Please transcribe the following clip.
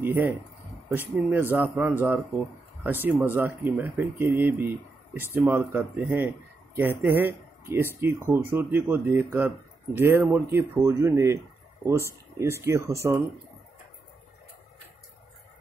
हैं। कश्मीर में ज़ाफ़रान ज़ार को हंसी मजाक की महफिल के लिए भी इस्तेमाल करते हैं। कहते हैं कि इसकी खूबसूरती को देखकर गैर मुल्की फौजियों ने इसके हुस्न।